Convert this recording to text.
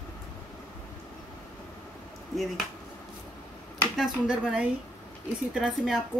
ये देखिए कितना सुंदर बनाई। इसी तरह से मैं आपको।